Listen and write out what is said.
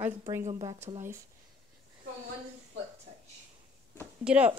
I can bring him back to life. From one foot touch. Get up.